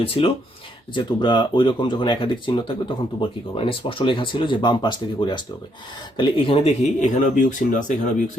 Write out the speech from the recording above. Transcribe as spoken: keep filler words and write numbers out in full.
ছিল যে তোমরা ওই রকম যখন একাধিক চিহ্ন থাকবে তখন তোমরা কি করবে, এখানে স্পষ্ট লেখা ছিল যে বাম পাশ থেকে করে আসতে হবে। তাহলে এখানে দেখি, এখানেও বিয়োগ চিহ্ন আছে, এখানেও বিয়োগ।